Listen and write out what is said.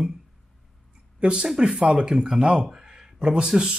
Eu sempre falo aqui no canal para você.